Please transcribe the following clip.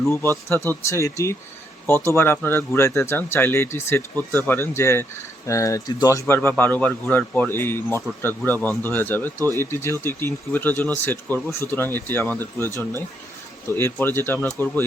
Loop অর্থাৎ হচ্ছে এটি কতবার আপনারা ঘুরাইতে চান, চাইলে এটি সেট করতে পারেন যে এটি 10 বার বা 12 বার ঘোরার পর এই মোটরটা ঘোরা বন্ধ হয়ে যাবে। তো এটি যেহেতু একটি ইনকিউবেটরের জন্য সেট করব, সুতরাং এটি আমাদের প্রয়োজন নেই। তো এরপরে যেটা আমরা করব,